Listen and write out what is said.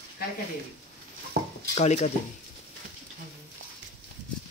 Kalika Devi. Kalika Devi.